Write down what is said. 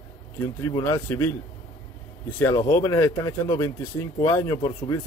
que un tribunal civil. Y si a los jóvenes le están echando 25 años por subirse